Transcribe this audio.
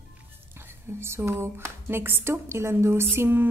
So next ಇಲ್ಲೊಂದು sim.